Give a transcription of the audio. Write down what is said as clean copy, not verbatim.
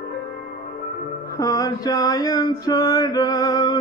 A giant turtle.